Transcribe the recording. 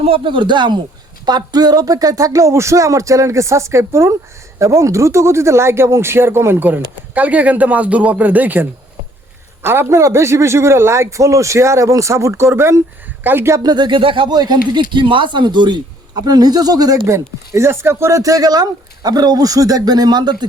আপনাকে দেখামু। পার্ট 2 এর অপেক্ষায় থাকলে অবশ্যই আমার চ্যানেলকে সাবস্ক্রাইব করুন এবং দ্রুত গতিতে লাইক এবং শেয়ার কমেন্ট করেন। কালকে এখান থেকে মাছ ধরবো, আপনারা দেখেন। আর আপনারা বেশি বেশি করে like, follow, share এবং সাপোর্ট করবেন। কালকে আপনাদেরকে দেখাবো এখান থেকে কি মাছ আমি ধরি, আপনারা নিজে চোখে দেখবেন। এই যে আজকে করে থেকে গেলাম, আপনারা অবশ্যই দেখবেন এই মান্দার।